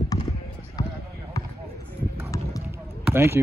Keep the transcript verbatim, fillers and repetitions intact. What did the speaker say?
Thank you.